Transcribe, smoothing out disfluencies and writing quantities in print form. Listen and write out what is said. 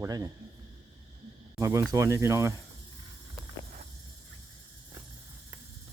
บ่ได้นี่ มาเบิ่งโซนนี้พี่น้องเอ้ย